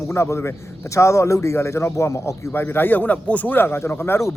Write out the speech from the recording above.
ခုနပြောသလိုပဲတခြားသောအလုပ်တွေကလည်းကျွန်တော်ဘဝမှာ occupy ဖြစ်ဒါကြီးကခုနပိုဆိုးတာကကျွန်တော်ခင်ဗျားတို့။